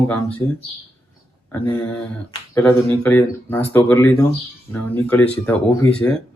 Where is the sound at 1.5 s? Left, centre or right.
Centre.